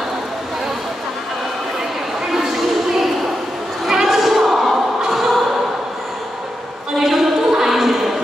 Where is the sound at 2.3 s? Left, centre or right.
Centre.